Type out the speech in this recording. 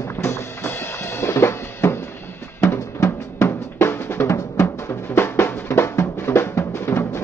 (no speech)